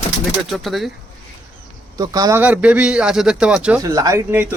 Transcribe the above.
দেখি চোখটা দেখি। তো কামাগার বেবি আছে দেখতে পাচ্ছ। লাইট নেই তো।